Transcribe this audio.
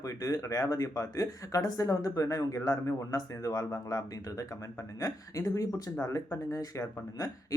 போயிட்டு ரேவதிய பார்த்து கடைசியில வந்து பார்த்தீங்கன்னா இவங்க எல்லாருமே ஒண்ணா சேர்ந்து வாழ்வாங்களா அப்படின்றத கமெண்ட் பண்ணுங்க. இந்த வீடியோ பிடிச்சிருந்தா லைக் பண்ணுங்க, ஷேர் பண்ணுங்க.